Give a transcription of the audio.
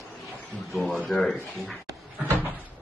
Dolacağı için.